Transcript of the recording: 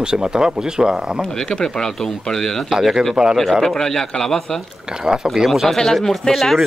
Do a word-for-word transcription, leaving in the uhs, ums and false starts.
Se mataba, pois iso, a, a man. Había que preparar todo un par de días antes. Había que prepararlo, claro. Había que preparar ya calabaza. Calabaza, o que íamos antes. Las murcelas.